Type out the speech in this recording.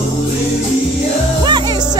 Where is